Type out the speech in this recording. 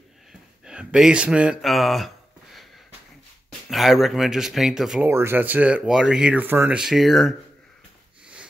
Basement, I recommend just paint the floors. That's it. Water heater furnace here.